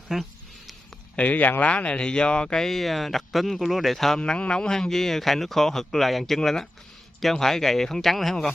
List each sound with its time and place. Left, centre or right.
0.1 s speech: centre
1.1 s speech: left; by 4.2 s centre
4.2 s speech: centre